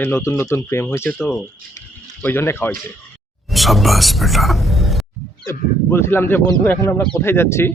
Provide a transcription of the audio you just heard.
নতুন নতুন প্রেম হয়েছে তো, ওই জন্য খাওয়াইছে। সাব্বাস বেটা। বলছিলাম যে বন্ধু, এখন আমরা কোথায় যাচ্ছি?